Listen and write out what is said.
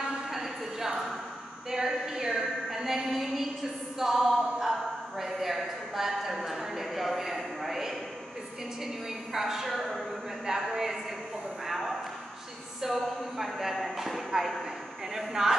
It's a jump. They're here, and then you need to stall up right there to let them turn and go in, right? Because continuing pressure or movement that way is going to pull them out. She so can find that entry, I think. And if not,